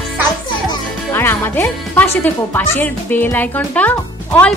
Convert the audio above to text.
আর আমাদের পাশে থেকো, পাশের বেল আইকনটা অল।